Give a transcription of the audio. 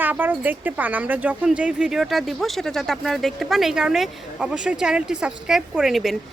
আবারও দেখতে পান, আমরা যখন যেই ভিডিওটা দিব সেটা যাতে আপনারা দেখতে পান, এই কারণে অবশ্যই চ্যানেলটি সাবস্ক্রাইব করে নেবেন।